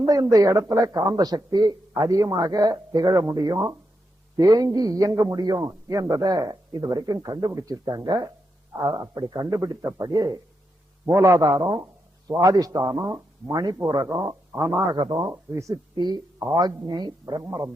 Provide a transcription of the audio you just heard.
இந்த இடத்துல காந்த சக்தி அதிகமாக திகழ முடியும், தேங்கி இயங்க முடியும் என்பதை இதுவரைக்கும் கண்டுபிடிச்சிருக்காங்க. அப்படி கண்டுபிடித்தபடி மூலாதாரம், சுவாதிஷ்டானம், மணிபூரகம், அநாகதம், விசுத்தி, ஆக்ஞை, பிரம்மரம்.